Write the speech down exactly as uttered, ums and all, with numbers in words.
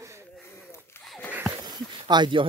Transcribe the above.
Ay, Dios.